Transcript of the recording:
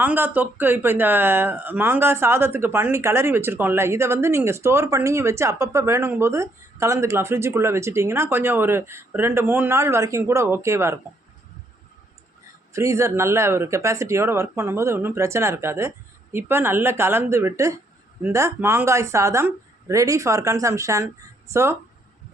மாங்காய் தொக்கு இப்போ இந்த மாங்காய் சாதத்துக்கு பண்ணி கிளறி வச்சுருக்கோம்ல, இதை வந்து நீங்கள் ஸ்டோர் பண்ணி வச்சு அப்பப்போ வேணுங்கும்போது கலந்துக்கலாம். ஃப்ரிட்ஜுக்குள்ளே வச்சுட்டிங்கன்னா கொஞ்சம் ஒரு 2-3 நாள் வரைக்கும் கூட ஓகேவாக இருக்கும். ஃப்ரீசர் நல்ல ஒரு கெப்பாசிட்டியோடு ஒர்க் பண்ணும்போது ஒன்றும் பிரச்சனை இருக்காது. இப்போ நல்லா கலந்து விட்டு இந்த மாங்காய் சாதம் ready for consumption. So.